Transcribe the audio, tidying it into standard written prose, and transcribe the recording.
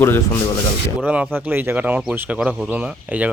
করেছে সন্ধ্যেবেলা কালকে। ওরা না থাকলে এই জায়গাটা আমার পরিষ্কার করা হতো না। এই জায়গা।